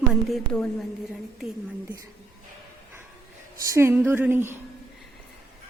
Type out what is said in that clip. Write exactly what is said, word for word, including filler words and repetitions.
मंदिर, दोन मंदिर आणि तीन मंदिर. शेंदुर्णी.